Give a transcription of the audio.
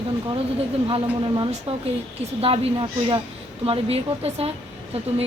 করো, যদি একজন ভালো মনের মানুষ পাও, কেউ কিছু দাবি না কইরা তোমার বিয়ে করতে চায়, তা তুমি।